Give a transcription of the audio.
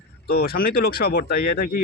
তো সামনেই তো লোকসভা ভোট, তাই এটা কি?